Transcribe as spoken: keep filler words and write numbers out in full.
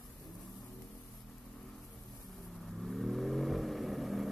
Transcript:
(no speech)